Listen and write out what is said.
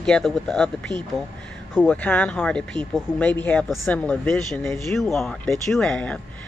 Together with the other people who are kind-hearted people who maybe have a similar vision as you are, that you have.